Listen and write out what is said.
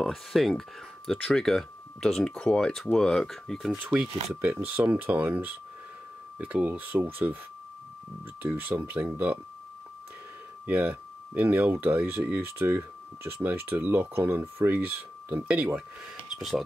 I think the trigger doesn't quite work. You can tweak it a bit and sometimes it'll sort of do something, but yeah, in the old days it used to just manage to lock on and freeze them. Anyway, it's beside